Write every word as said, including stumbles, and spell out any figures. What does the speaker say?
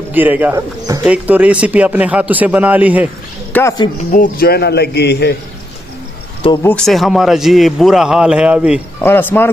गिरेगा। एक तो रेसिपी अपने हाथों से बना ली है, काफ़ी भूख जो है ना लग गई है, तो भूख से हमारा जी बुरा हाल है अभी। और आसमान।